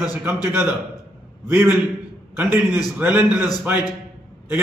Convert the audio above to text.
Has to come together. We will continue this relentless fight.